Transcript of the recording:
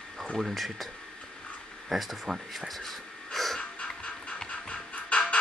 Holen Shit. Er ist da vorne, ich weiß es.